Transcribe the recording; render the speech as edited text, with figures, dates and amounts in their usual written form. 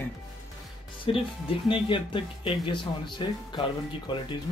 सिर्फ दिखने की हद तक एक जैसा होने से कार्बन की क्वालिटीज़।